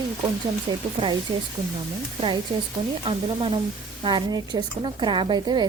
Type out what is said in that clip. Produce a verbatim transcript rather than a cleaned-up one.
ఇంకొంచెం సేపు ఫ్రై చేసుకుందాము. ఫ్రై చేసుకొని అందులో మనం మ్యారినేట్ చేసుకున్న క్రాబ్ అయితే.